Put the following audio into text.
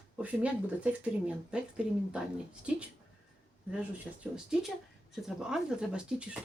В общем, як буде це експеримент, експериментальний стіч. В'яжу зараз цього стіча. Це треба ангел, треба стічі.